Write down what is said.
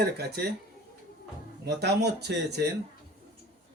কাছে মতামত চেয়েছেন।